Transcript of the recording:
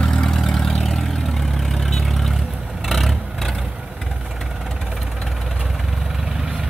(no speech)